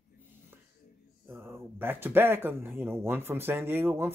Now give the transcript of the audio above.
Back to back, on, you know, one from San Diego, one